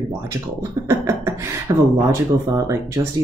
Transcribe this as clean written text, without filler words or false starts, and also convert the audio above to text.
logical. Have a logical thought, like just